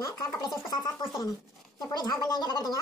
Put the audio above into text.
खराब कपड़े से उसको साथ साथ पोंछते रहना है। जब पूरे झाग बन जाएंगे रगड़ देंगे।